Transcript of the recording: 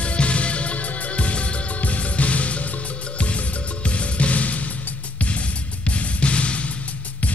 (no speech)